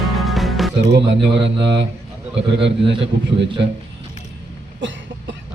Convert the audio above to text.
सर्व मान्यवरांना पत्रकार दिनाच्या खूप शुभेच्छा.